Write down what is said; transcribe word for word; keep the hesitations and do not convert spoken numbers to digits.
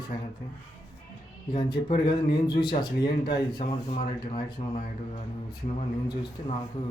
సంగతి. ఇక అని చెప్పాడు కదా, నేను చూసి అసలు ఏంటా ఈ సమరసింహారెడ్డి నరసింహనాయుడు అని సినిమా నేను చూస్తే నాకు.